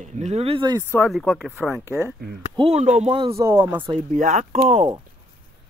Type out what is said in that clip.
Niliuliza hii swali kwake Frank, eh? Huu ndo mwanzo wa masaibu yako?